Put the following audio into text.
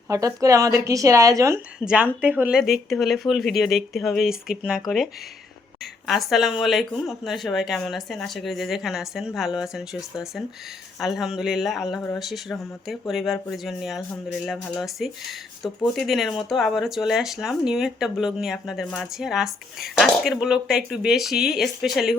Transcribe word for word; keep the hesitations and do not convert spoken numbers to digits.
হঠাৎ করে আমাদের কিসের আয়োজন জানতে হলে, দেখতে হলে ফুল ভিডিও দেখতে হবে, স্কিপ না করে। আসসালামু আলাইকুম, আপনারা সবাই কেমন আছেন? আশা করি যে যেখানে আছেন ভালো আছেন, সুস্থ আছেন। আলহামদুলিল্লাহ, আল্লাহর অশেষ রহমতে পরিবার পরিজন নিয়ে আলহামদুলিল্লাহ ভালো আছি। তো প্রতিদিনের মতো আবারও চলে আসলাম নিউ একটা ব্লগ নিয়ে আপনাদের মাঝে। আর আজ আজকের ব্লগটা একটু বেশি স্পেশালি।